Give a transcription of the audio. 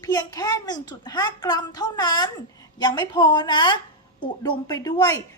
เพียงแค่ 1.5 กรัมเท่านั้น ยังไม่พอนะ อุดมไปด้วย